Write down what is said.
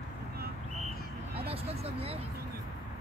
Adaś, chodź do mnie.